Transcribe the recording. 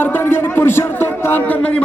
मर्दानगी आणि पुरुषार्थ काम करणारी.